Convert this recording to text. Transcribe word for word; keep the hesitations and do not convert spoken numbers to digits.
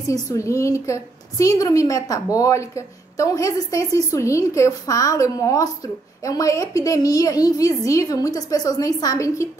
Insulínica, síndrome metabólica. Então, resistência insulínica, eu falo, eu mostro, é uma epidemia invisível, muitas pessoas nem sabem que